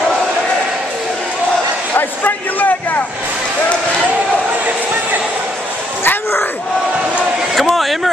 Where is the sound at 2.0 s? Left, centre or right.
Left.